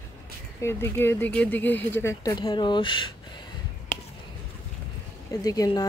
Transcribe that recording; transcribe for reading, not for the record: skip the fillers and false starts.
এদিকে এদিকে এদিকে এই জায়গায় একটা ঢেঁড়স, এদিকে না।